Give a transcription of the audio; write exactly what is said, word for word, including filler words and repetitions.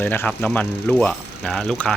เลยนะครับ น้ำมันรั่วนะลูกค้า